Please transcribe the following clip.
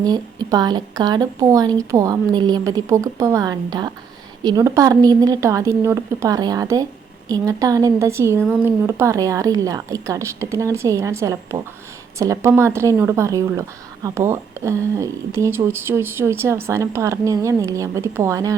പാലക്കാട് പോവുകയാണെങ്കിൽ പോവാം, നെല്ലിയാമ്പതി പോക്ക് ഇപ്പോൾ വേണ്ട. എന്നോട് പറഞ്ഞിരുന്നില്ല കേട്ടോ. ആദ്യം എന്നോട് പറയാതെ എങ്ങോട്ടാണ് എന്താ ചെയ്യുന്നതെന്നൊന്നും എന്നോട് പറയാറില്ല. ഇക്കാടെ ഇഷ്ടത്തിന് അങ്ങനെ ചെയ്യാൻ ചിലപ്പോൾ മാത്രമേ എന്നോട് പറയുള്ളൂ. അപ്പോൾ ഇത് ഞാൻ ചോദിച്ച് ചോദിച്ച് ചോദിച്ച് അവസാനം പറഞ്ഞു ഞാൻ നെല്ലിയാമ്പതി പോകാനാണ്.